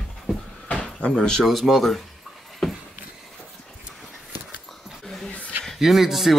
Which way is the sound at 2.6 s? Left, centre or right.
Centre.